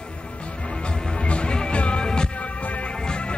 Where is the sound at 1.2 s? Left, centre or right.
Left.